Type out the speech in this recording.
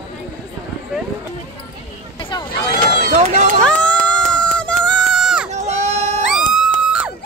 Go Noah! Noah! Noah!